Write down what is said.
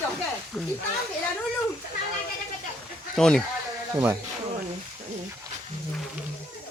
Kita ambil lah dulu. Oh ni. Memang.